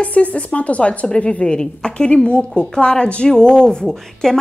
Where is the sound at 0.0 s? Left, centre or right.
Left.